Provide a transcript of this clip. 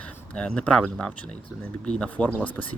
Неправильно навчений, це не біблійна формула спасіння.